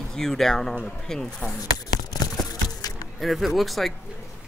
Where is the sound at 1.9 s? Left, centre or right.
Left.